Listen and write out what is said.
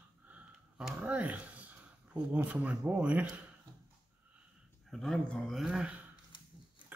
All right, pulled one for my boy, Gerardo there.